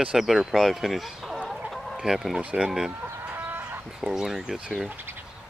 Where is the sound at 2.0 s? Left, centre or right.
Centre.